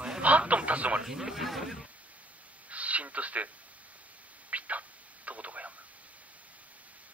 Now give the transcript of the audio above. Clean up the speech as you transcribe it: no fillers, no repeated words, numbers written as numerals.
はっと立ち止まる。しんとしてピタッと音が止む。